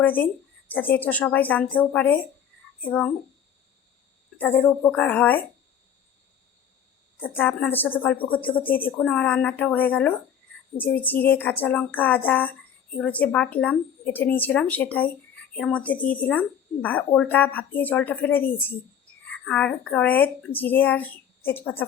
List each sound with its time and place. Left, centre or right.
0.0 s a woman's voice: centre
4.4 s a woman's voice: centre
7.2 s a woman's voice: centre